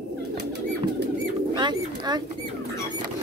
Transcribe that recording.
আয় আয়।